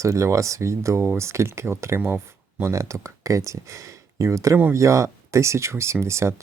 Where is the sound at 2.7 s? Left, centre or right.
Right.